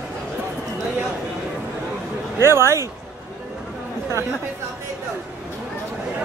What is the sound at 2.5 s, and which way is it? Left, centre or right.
Speech, right.